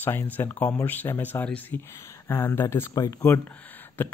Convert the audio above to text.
Science and Commerce, MSREC, and that is quite good. The